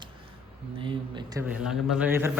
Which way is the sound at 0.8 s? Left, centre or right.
Centre.